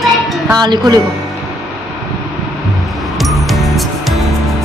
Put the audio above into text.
हाँ लिखो लिखो।